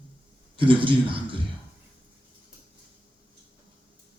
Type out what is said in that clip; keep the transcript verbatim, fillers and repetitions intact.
근데 우리는 안 그래요.